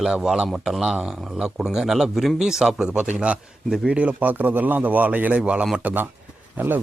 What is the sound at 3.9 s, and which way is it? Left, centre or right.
A man's voice, right.